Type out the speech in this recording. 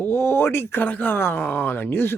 கோடிக்கணக்கான நியூஸ்.